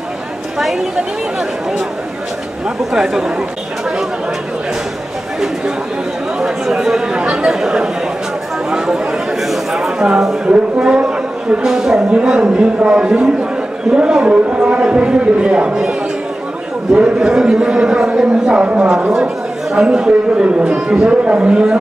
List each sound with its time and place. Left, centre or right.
2.8 s speech: centre
6.4 s chatter: centre
7.2 s chatter: right
7.5 s speech: centre
9.4 s a sound: centre
10.4 s speech: centre
12.2 s speech: right
13.2 s a man's voice: centre
18.6 s speech: right